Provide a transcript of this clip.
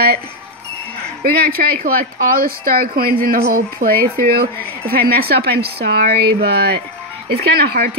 We're gonna try to collect all the star coins in the whole playthrough. If I mess up, I'm sorry, but it's kind of hard to